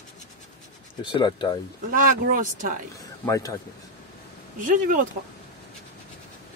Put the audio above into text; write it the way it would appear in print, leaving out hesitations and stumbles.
Et c'est la taille. La grosse taille. My tightness. Jeu numéro 3.